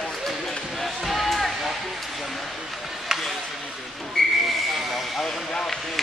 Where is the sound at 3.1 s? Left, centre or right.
Centre.